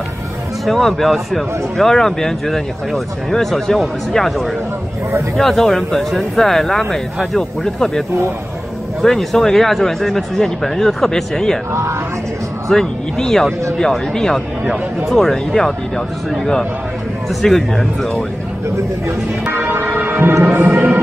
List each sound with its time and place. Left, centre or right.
0.7 s speech: centre
5.4 s speech: centre
9.0 s speech: centre
12.6 s speech: centre
19.0 s speech: right
20.5 s music: right